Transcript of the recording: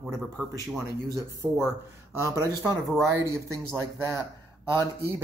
Whatever purpose you want to use it for. But I just found a variety of things like that on eBay.